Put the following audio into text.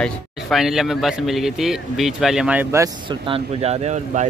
Finally हमें बस मिल गई थी, बीच वाली हमारी बस, सुल्तानपुर जा रहे हैं। और भाई।